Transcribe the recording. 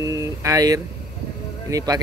Air ini pakai.